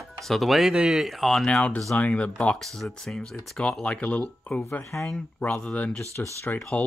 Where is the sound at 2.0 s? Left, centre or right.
Left.